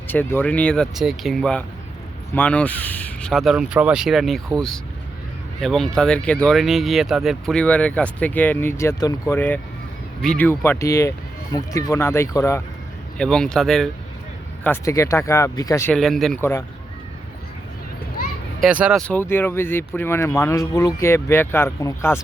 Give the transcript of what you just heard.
ধরে নিয়ে যাচ্ছে কিংবা মানুষ সাধারণ প্রবাসীরা নিখোঁজ এবং তাদেরকে ধরে নিয়ে গিয়ে তাদের পরিবারের কাছ থেকে নির্যাতন করে ভিডিও পাঠিয়ে মুক্তিপণ আদায় করা এবং তাদের কাছ থেকে টাকা বিকাশে লেনদেন করা। এছাড়া সৌদি আরবে যে পরিমাণে মানুষগুলোকে বেকার, কোনো কাজ।